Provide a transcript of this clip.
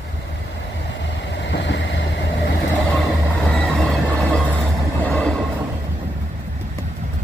(no speech)